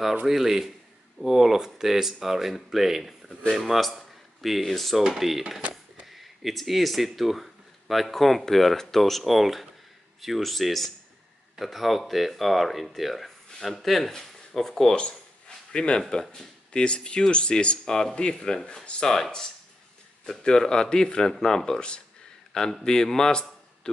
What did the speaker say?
Are really all of these are in plane and they must be in so deep. It's easy to like compare those old fuses that how they are in there. And then of course remember these fuses are different size, that there are different numbers, and we must